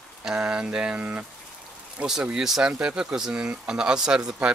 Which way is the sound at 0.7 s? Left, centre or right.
Centre.